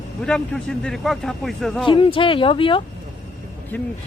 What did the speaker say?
무장 출신들이 꽉 잡고 있어서. 김재엽이요?